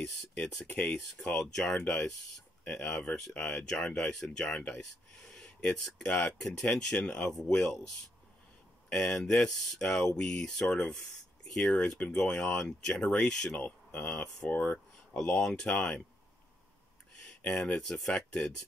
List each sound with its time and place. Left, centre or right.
0.0 s speech: centre
0.7 s speech: left
1.2 s speech: centre
17.6 s speech: centre